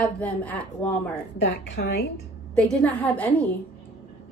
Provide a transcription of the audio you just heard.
Them at Walmart. That kind? They did not have any.